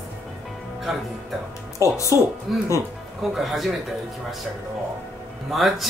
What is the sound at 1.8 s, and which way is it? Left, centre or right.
Speech, left.